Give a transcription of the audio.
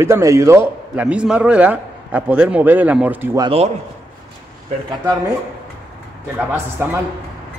Ahorita me ayudó la misma rueda a poder mover el amortiguador, percatarme que la base está mal.